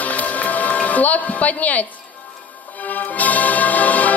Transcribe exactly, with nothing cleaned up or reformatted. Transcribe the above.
Флаг поднять.